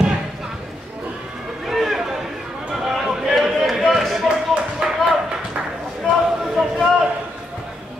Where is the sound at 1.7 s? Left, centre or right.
Centre.